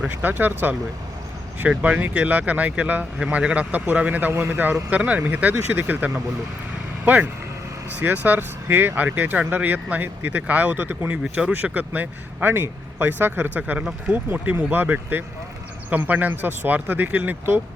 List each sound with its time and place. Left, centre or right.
0.1 s speech: right
1.8 s speech: right
11.2 s speech: centre
11.5 s speech: right
13.6 s speech: right